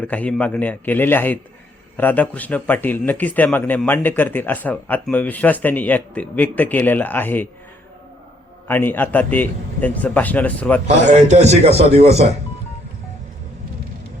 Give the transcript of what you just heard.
काही मागण्या केलेल्या आहेत. राधाकृष्ण पाटील नक्कीच त्या मागण्या मान्य करतील असा आत्मविश्वास त्यांनी व्यक्त केलेला आहे आणि आता ते त्यांचं भाषणाला सुरुवात हा करत आहेत. ऐतिहासिक असा दिवस आहे.